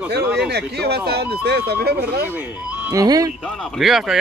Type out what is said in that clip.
Pero viene aquí, va a estar donde ustedes también, ¿verdad? Sí, hasta allá.